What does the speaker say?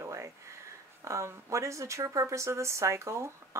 Away. What is the true purpose of the cycle?